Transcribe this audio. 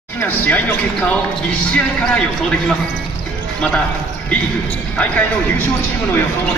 きな試合の結果を1試合から予想できます。またリーグ、大会の優勝チームの予想も。